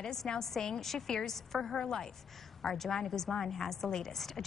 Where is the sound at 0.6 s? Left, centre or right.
Centre.